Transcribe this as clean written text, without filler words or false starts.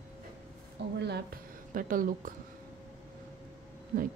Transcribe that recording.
Overlapped petal look like.